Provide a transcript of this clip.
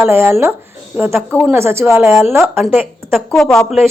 తక్కువ ఉన్న సచివాలయాల్లో, అంటే తక్కువ పాపులేషన్.